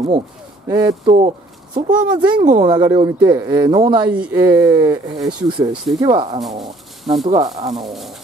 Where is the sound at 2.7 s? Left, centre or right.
Centre.